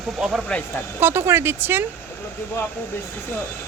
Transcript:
খুব offer price থাকবে। কত করে দিচ্ছেন? এগুলো দিব আপু বেশি।